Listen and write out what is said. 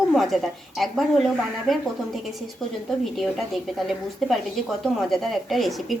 খুব মজাদার। একবার হলেও বানাবে আর প্রথম থেকে শেষ পর্যন্ত ভিডিওটা দেখবে, তাহলে বুঝতে পারবে যে কত মজাদার একটা রেসিপি।